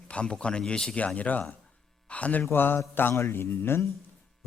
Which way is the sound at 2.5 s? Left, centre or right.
Left.